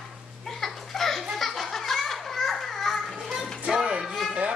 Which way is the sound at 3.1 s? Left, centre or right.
Centre.